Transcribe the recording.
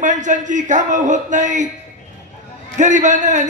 माणसांची कामं होत नाहीत, गरिबांना.